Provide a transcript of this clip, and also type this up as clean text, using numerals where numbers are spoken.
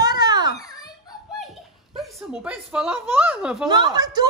Ai, papai. Pensa, amor, pensa, vai lá, vai lá. Não, vai tu.